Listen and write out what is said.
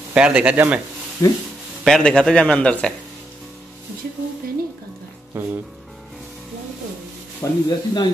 पैर देखा जा मैं, पैर देखा था जा मैं अंदर से। मुझे वो पहने का था। पानी वैसी ना।